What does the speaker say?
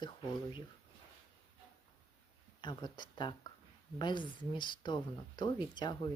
Психологів. А от так, беззмістовно то відтягують.